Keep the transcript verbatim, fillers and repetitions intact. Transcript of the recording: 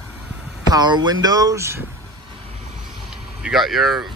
Power windows. You got your